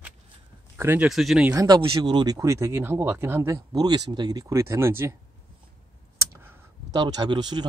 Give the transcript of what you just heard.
그랜저 XG는 이 휀다 부식으로 리콜이 되긴 한 것 같긴 한데 모르겠습니다. 이 리콜이 됐는지 따로 자비로 수리를.